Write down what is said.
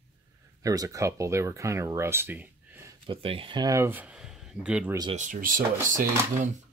There was a couple. They were kind of rusty, but they have good resistors, so I saved them.